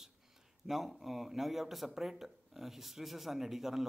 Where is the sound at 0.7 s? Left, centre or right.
Centre.